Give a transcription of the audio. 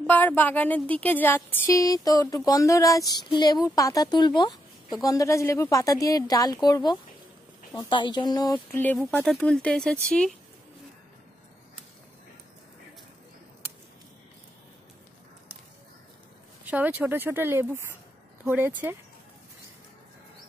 একবার বাগানের দিকে যাচ্ছি, তো একটু গন্ধরাজ লেবুর পাতা তুলবো। তো গন্ধরাজ লেবুর পাতা দিয়ে ডাল করব, তো তাই জন্য একটু লেবু পাতা তুলতে এসেছি। সবে ছোট ছোট লেবু ধরেছে।